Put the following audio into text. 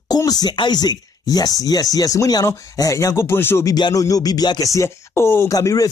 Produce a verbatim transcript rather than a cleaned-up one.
Kumsi Isaac. Yes, yes, yes. Mu nua no, eh, Nyankopɔn nhyɛ obi bia na onye obi bia kɛseɛ. Oh, nka me werɛ.